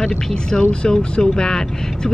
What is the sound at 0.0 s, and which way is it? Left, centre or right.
Speech, left.